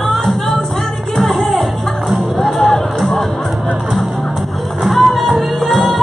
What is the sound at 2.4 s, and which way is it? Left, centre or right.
Music, centre.